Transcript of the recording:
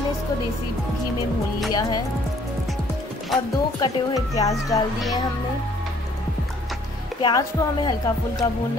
इसको देसी घी में भून लिया है और 2 कटे हुए प्याज डाल दिए हमने। प्याज को हमें हल्का फुल्का भूनना।